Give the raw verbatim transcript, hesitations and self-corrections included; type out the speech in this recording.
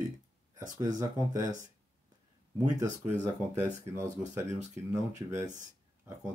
As coisas acontecem. Muitas coisas acontecem que nós gostaríamos que não tivesse acontecido.